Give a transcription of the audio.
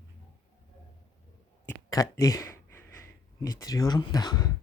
Dikkatli getiriyorum da.